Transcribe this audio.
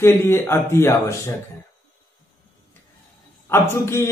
के लिए अति आवश्यक है। अब चूंकि।